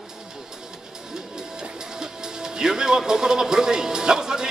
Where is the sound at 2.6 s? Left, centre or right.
Right.